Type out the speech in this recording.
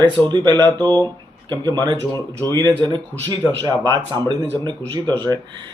સૌથી પહેલાં તો કેમ કે મને જોઈને જેને ખુશી થશે, આ વાત સાંભળીને જેમને ખુશી થશે.